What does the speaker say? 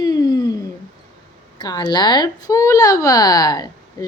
Colourful আবার।